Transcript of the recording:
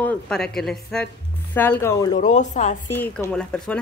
Para que les salga olorosa así como las personas.